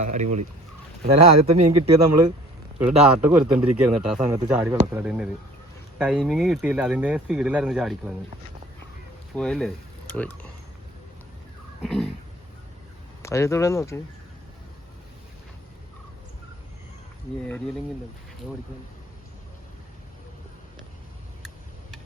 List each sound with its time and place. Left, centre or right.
0.0 s speech: right
1.3 s speech: right
2.7 s speech: centre
9.3 s speech: centre
11.8 s a sound: centre
13.2 s speech: centre